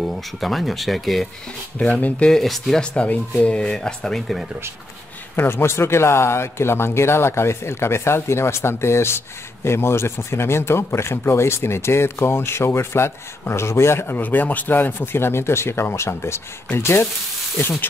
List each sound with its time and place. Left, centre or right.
0.0 s speech: centre
1.8 s speech: left
2.2 s speech: centre
3.0 s speech: left; by 4.5 s centre
5.3 s speech: left